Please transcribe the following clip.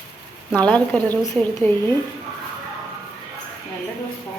நல்லா இருக்கிற ரோஸ் எடுத்து வை. நல்ல ரோஸ்.